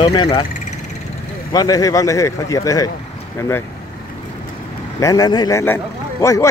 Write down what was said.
ແມ່ນຫວາ? ວາງໄດ້ເຮີ້ຍ ວາງໄດ້ເຮີ້ຍ ເຂົາຢຽບໄດ້ເຮີ້ຍ ແມ່ນເລີຍ. ແລ່ນ ແລ່ນ ເຮີ້ຍ ແລ່ນ ແລ່ນ. ໂອ້ຍ ໂອ້